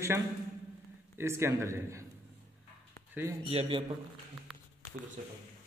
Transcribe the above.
इसके अंदर जाएगा, सही है। ये अभी आप उधर से।